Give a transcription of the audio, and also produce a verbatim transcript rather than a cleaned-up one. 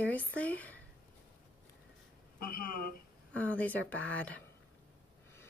Seriously? Mm-hmm. Oh, these are bad.